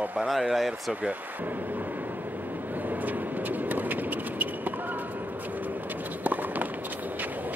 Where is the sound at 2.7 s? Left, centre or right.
Right.